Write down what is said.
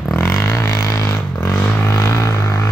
(no speech)